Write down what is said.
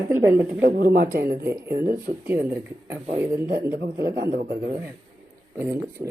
பயன்படுத்தப்பட்ட உருமாற்றம் என்னது? இது வந்து சுற்றி வந்திருக்கு. அப்போ இது இந்த பக்கத்தில் இருக்கு, அந்த பக்கம் இருக்கிறது. இப்போ இது வந்து.